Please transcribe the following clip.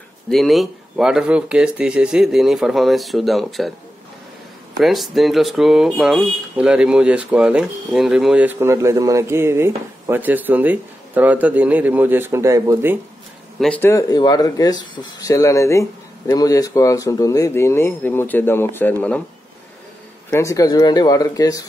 దీన్ని water proof case తీసేసి దీని పర్ఫార్మెన్స్ చూద్దాం ఒకసారి. ఫ్రెండ్స్, దీంట్లో స్క్రూ మనం ఇలా రిమూవ్ చేసుకోవాలి. దీన్ని రిమూవ్ చేసుకున్నట్లయితే మనకి ఇది వచ్చేస్తుంది. తర్వాత దీన్ని రిమూవ్ చేసుకుంటే అయిపోద్ది. నెక్స్ట్ ఈ water case shell అనేది రిమూవ్ చేసుకోవాల్సి ఉంటుంది. దీన్ని రిమూవ్ చేద్దాం ఒకసారి మనం. ఫ్రెండ్స్, ఇక్కడ చూడండి, వాటర్ కేస్.